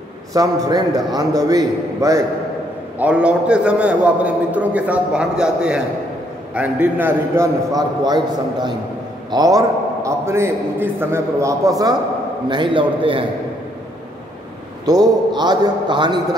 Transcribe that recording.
Some friend on the way back, और लौटते समय वो अपने मित्रों के साथ भाग जाते हैं। And did not return for quite some time, और अपने उचित समय पर वापस नहीं लौटते हैं। तो आज कहानी इतना।